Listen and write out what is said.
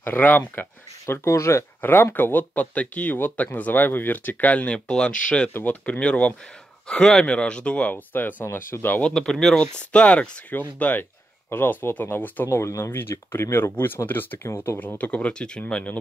Рамка. Только уже рамка вот под такие вот так называемые вертикальные планшеты. Вот, к примеру, вам Hummer H2, вот ставится она сюда. Вот, например, вот Starex Hyundai. Пожалуйста, вот она в установленном виде, к примеру, будет смотреться таким вот образом. Вот только обратите внимание, ну.